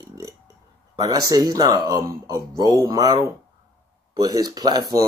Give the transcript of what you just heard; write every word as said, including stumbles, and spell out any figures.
Like I said, he's not a, um, a role model, but his platform.